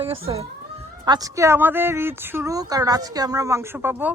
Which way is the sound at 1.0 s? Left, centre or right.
Centre.